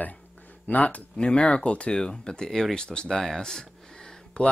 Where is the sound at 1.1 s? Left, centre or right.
Left.